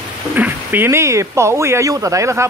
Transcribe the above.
ปี๋นี้ป้ออุ๊ยอายุเต้าใดแล้วครับ